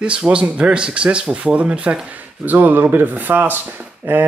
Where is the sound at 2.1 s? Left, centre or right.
Right.